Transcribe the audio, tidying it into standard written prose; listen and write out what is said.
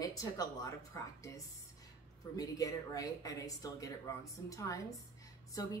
It took a lot of practice for me to get it right, and I still get it wrong sometimes. So be